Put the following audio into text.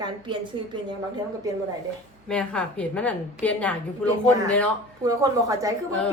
การเปลี่ยนชื่อเปลี่ยนหยังบางเทื่อมันก็เปลี่ยนบ่ได้เด้ แม่ค่ะเพจมันนั่นเปลี่ยนยากอยู่ผู้ละคนเด้เนาะ ผู้ละคนบ่เข้าใจคือบ่เป